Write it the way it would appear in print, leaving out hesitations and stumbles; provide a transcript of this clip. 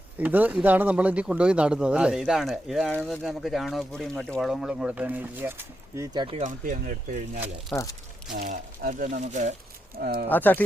ഇതാണ് നമ്മൾ ഇനി കൊണ്ടുപോയി നടുന്നത് അല്ലേ? അതെ, ഇതാണ് നമുക്ക് ചാണകപ്പൊടിയും മറ്റു വളങ്ങളും കൊടുത്തതിന് ഈ ചട്ടി കമത്തി അങ്ങ് എടുത്തു കഴിഞ്ഞാൽ അത് നമുക്ക് ആ ചട്ടി.